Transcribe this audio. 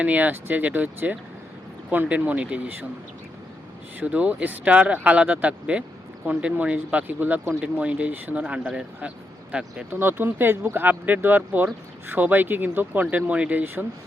নিয়ে আসছে, যেটা হচ্ছে কন্টেন্ট মনিটাইজেশন। শুধু স্টার আলাদা থাকবে, বাকিগুলো কন্টেন্ট মনিটাইজেশনের আন্ডারে থাকবে। তো নতুন ফেসবুক আপডেট দেওয়ার পর সবাইকে কিন্তু কন্টেন্ট মনিটাইজেশন।